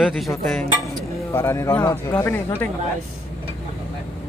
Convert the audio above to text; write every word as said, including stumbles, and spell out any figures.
Di syuting. Parani rono di H P nih syuting.